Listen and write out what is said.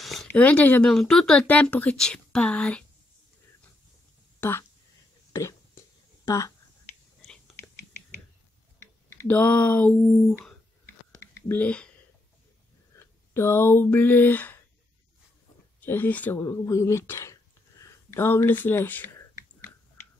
Ovviamente abbiamo tutto il tempo che ci pare. Pa, pre, pa, re. Double, double. Cioè esiste uno che voglio mettere. Double slash.